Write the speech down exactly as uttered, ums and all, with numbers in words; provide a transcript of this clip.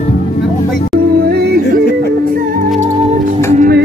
Pero mabait.